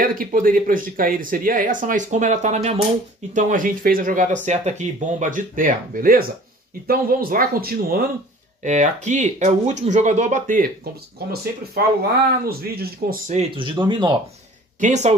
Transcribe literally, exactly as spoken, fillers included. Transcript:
Que poderia prejudicar ele seria essa, mas como ela tá na minha mão, então a gente fez a jogada certa aqui, bomba de terra, beleza? Então vamos lá, continuando. É, aqui é o último jogador a bater, como, como eu sempre falo lá nos vídeos de conceitos de dominó. Quem saiu